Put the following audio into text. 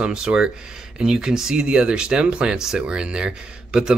Some sort, and you can see the other stem plants that were in there, but the